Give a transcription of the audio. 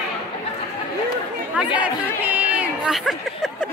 How's it, Philippines?